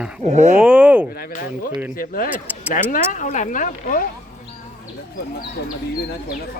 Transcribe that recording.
โอ้โห ไม่เป็นไรไม่เป็นไร ชนคืน เสียบเลย แหลมนะ เอาแหลมนะโอ้ แล้วชนมาดีด้วยนะชนแล้ว